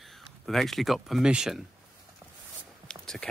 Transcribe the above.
We've actually got permission to